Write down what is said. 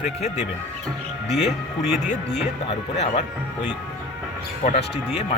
রেখে দেবেন, দিয়ে কুড়িয়ে দিয়ে দিয়ে তার উপরে আবার ওই পটাশটি দিয়ে।